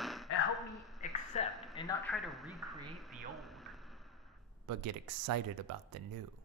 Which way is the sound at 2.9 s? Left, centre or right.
Centre.